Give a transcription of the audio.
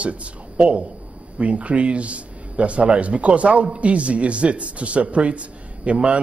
It or we increase their salaries. Because how easy is it to separate a man?